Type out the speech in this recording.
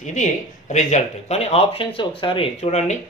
ఇది రిజల్ట్. కానీ ఆప్షన్స్ ఒకసారి చూడండి.